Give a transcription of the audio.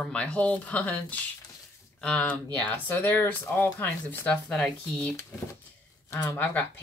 My hole punch. Yeah, so there's all kinds of stuff that I keep. I've got